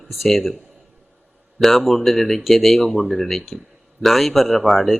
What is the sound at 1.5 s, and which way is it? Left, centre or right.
Speech, centre.